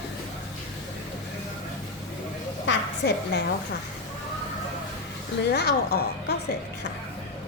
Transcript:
ตัดเสร็จแล้วค่ะ เหลือเอาออกก็เสร็จค่ะ